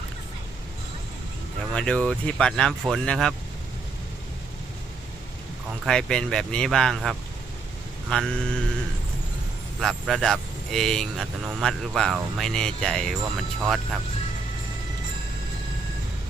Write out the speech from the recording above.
เดี๋ยวมาดูที่ปัดน้ำฝนนะครับ ของใครเป็นแบบนี้บ้างครับ มัน ปรับระดับเองอัตโนมัติหรือเปล่า ไม่แน่ใจว่ามันช็อตครับ